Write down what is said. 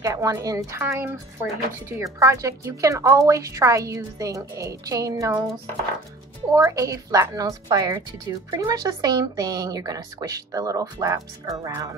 Get one in time for you to do your project. You can always try using a chain nose or a flat nose plier to do pretty much the same thing. You're going to squish the little flaps around.